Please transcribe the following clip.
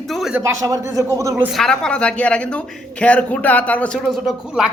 কিন্তু এই যে বাসা বাড়িতে যে কবুতরগুলো সারা পাড়া থাকে, এরা কিন্তু খের খুঁটা, তারপর ছোটো ছোটো।